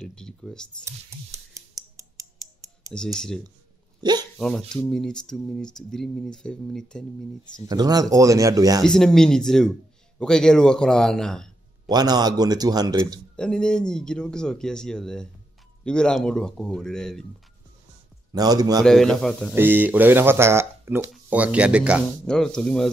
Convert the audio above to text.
Requests. Nĩcio ici rĩu. Ũrona 2 minutes, 2 minutes, 3 minutes, 5 minutes, 10 minutes. Na ndĩrona othe nĩ andũ young. Ici nĩ minutes rĩu. Ũkaiga rĩu ũgakora wana. Wana wango nĩ 200. Yani nĩ nyingĩ, ndũngĩcokia ciothe. Rĩu wĩraga mũndũ akũhũrĩre thimũ. Nao thimũ yaku. Ũrĩa wĩna bata. Ĩĩ, ũrĩa wĩna bata ũgakĩandĩka. No tũthimũ.